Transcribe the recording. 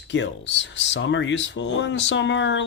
Skills. Some are useful and some are